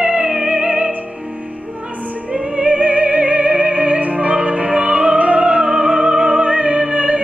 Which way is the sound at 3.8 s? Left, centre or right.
Right.